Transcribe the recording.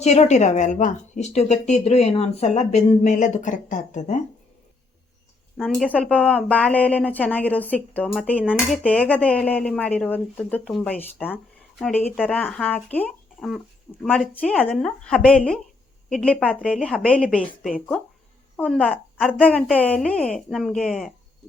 ಚಿರೋಟಿ ರವೆ ಅಲ್ವಾ, ಇಷ್ಟು ಗಟ್ಟಿ ಇದ್ದರೂ ಏನೂ ಅನಿಸಲ್ಲ, ಬೆಂದ ಮೇಲೆ ಅದು ಕರೆಕ್ಟ್ ಆಗ್ತದೆ. ನನಗೆ ಸ್ವಲ್ಪ ಬಾಳೆ ಎಲೆನೂ ಚೆನ್ನಾಗಿರೋದು ಸಿಕ್ತು, ಮತ್ತು ನನಗೆ ತೇಗದ ಎಲೆಯಲ್ಲಿ ಮಾಡಿರುವಂಥದ್ದು ತುಂಬ ಇಷ್ಟ. ನೋಡಿ, ಈ ಥರ ಹಾಕಿ ಮಡಚಿ ಅದನ್ನು ಹಬೆಯಲ್ಲಿ, ಇಡ್ಲಿ ಪಾತ್ರೆಯಲ್ಲಿ ಹಬೆಯಲ್ಲಿ ಬೇಯಿಸಬೇಕು. ಒಂದು ಅರ್ಧ ಗಂಟೆಯಲ್ಲಿ ನಮಗೆ.